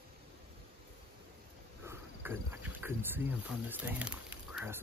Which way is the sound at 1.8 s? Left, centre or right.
Centre.